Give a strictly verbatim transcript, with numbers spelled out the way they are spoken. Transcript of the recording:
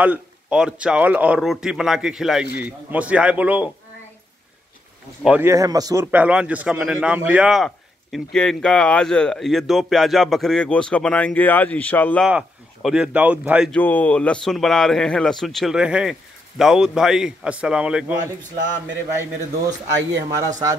और चावल और रोटी बना के खिलाएंगी। मौसी हाय बोलो। और ये है मशहूर पहलवान जिसका मैंने नाम लिया। इनके इनका आज ये दो प्याजा बकरे के गोश्त का बनाएंगे आज इंशाअल्लाह। और ये दाऊद भाई जो लहसुन बना रहे हैं, लहसुन छिल रहे हैं। दाऊद भाई अस्सलाम वालेकुम। वालेकुम सलाम मेरे भाई मेरे दोस्त, आइए हमारा साथ।